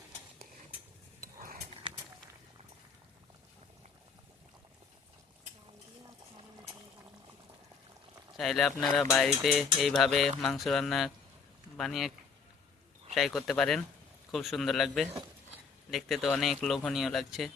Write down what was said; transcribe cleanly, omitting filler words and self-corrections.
চাইলে আপনারা বাড়িতে এইভাবে মাংস রান্না বানিয়ে ট্রাই করতে পারেন, খুব সুন্দর লাগবে দেখতে, তো অনেক লোভনীয় লাগছে।